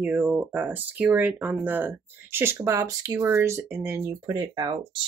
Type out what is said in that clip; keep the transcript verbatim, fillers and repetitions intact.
You uh, skewer it on the shish kebab skewers, and then you put it out.